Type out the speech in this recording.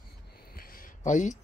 Aí.